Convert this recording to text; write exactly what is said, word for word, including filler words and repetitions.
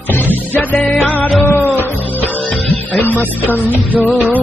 جڏهن آرو ۽ مستن جو۔